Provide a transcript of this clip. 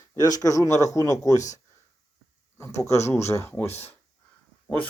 Я ж кажу на рахунок ось, покажу вже ось. Ось.